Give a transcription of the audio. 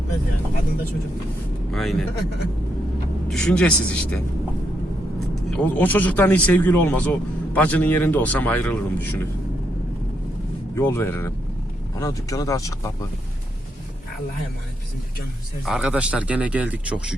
Etmez yani. Kadın da çocuk. Aynen. Düşüncesiz işte. O çocuktan hiç sevgili olmaz. O bacının yerinde olsam ayrılırım düşünüp. Yol veririm. Ana dükkanı da açık kapı. Allah'a emanet bizim dükkanımız her zaman. Arkadaşlar gene geldik çok şükür.